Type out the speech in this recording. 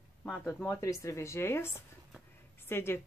Matot, moteris ir vežėjas sėdi.